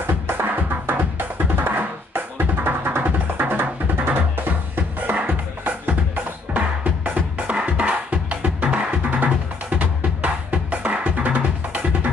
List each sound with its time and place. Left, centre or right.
0.0 s music: right